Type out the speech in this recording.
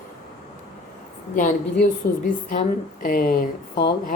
Yani biliyorsunuz biz hem fal.